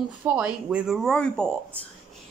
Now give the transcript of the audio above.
Fight with a robot.